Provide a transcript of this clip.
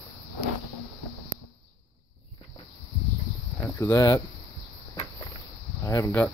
After that, I haven't got